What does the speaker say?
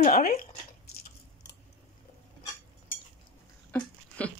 Ari?